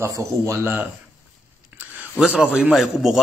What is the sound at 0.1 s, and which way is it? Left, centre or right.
Speech, right.